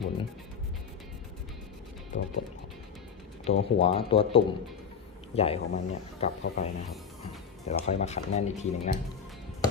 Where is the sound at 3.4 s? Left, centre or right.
Centre.